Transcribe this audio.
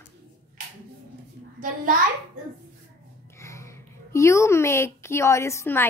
The life is. You make your smile.